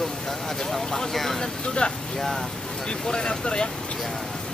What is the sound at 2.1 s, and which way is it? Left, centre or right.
Speech, centre.